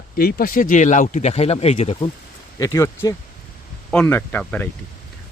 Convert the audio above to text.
এই পাশে যে লাউটি দেখাইলাম, এই যে দেখুন, এটি হচ্ছে অন্য একটা ভ্যারাইটি।